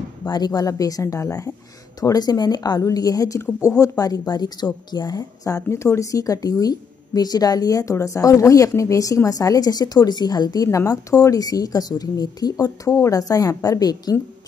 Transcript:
बारीक वाला बेसन डाला है। थोड़े से मैंने आलू लिए हैं जिनको बहुत बारीक बारीक चॉप किया है। साथ में थोड़ी सी कटी हुई मिर्च डाली है, थोड़ा सा, और वही अपने बेसिक मसाले जैसे थोड़ी सी हल्दी, नमक, थोड़ी सी कसूरी मेथी और थोड़ा सा यहाँ पर बेकिंग।